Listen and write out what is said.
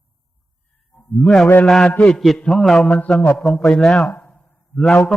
เมื่อเวลาที่จิตของเรามันสงบลงไปแล้ว เราก็